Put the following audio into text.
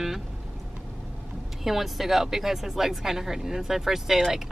He wants to go because his leg's kind of hurting. It's the first day like